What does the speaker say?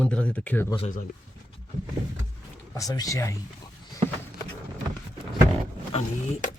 मंदिरात इथं खेळत बसायचो आम्ही, असा विषय आहे. आणि.